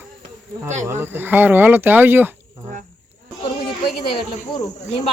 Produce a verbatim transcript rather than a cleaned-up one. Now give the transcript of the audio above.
સારું, હાલો તે. સારું, હાલો તે આવજો. ઉપર સુધી પગી જાય એટલે પૂરું. લીંબા.